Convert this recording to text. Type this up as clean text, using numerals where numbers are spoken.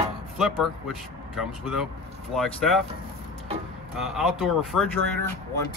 Flipper, which comes with a flagstaff. Outdoor refrigerator, 1,